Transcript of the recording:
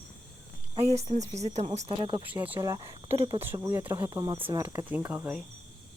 A jestem z wizytą u starego przyjaciela, który potrzebuje trochę pomocy marketingowej.